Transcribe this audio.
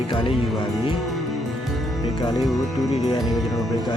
Breaker လေးယူပါပြီ။ Breaker လေးကို 2D တွေကနေကျွန်တော် breaker